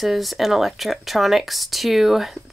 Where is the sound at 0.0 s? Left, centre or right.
Centre.